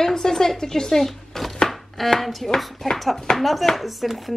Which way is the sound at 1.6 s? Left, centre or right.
Centre.